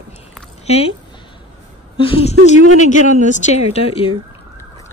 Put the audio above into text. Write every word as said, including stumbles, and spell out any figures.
Hey? You want to get on this chair, don't you?